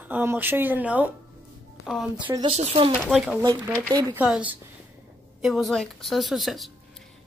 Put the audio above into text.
I'll show you the note. So this is from like a late birthday because it was like, so this is what it says.